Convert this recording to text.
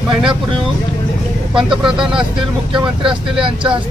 महिन्यापूर्वी पंतप्रधान असतील, मुख्यमंत्री असतील यांच्या.